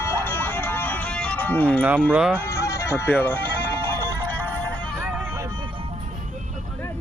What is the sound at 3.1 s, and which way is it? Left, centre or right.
Speech, left.